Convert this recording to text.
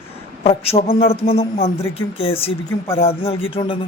പ്രക്ഷോഭം നടത്തുമെന്നും മന്ത്രിക്കും KSEBക്കും പരാതി നൽകിയിട്ടുണ്ടെന്നും.